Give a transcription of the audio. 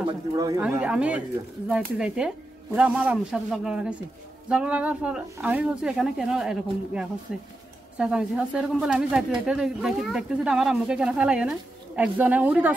আমি যাইতে যাইতে ওরা আমার আম্মুর সাথে ঝগড়া লাগাইছে। ঝগড়া লাগার পর আমি বলছি, এখানে কেন এরকম ইয়া হচ্ছে, চেঁচামেচি হচ্ছে এরকম বলে আমি যাইতে যাইতে দেখতেছি আমার আম্মুকে কেন ফেলাই না একজনে উড়ি।